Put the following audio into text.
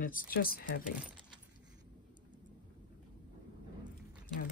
It's just heavy. Yeah.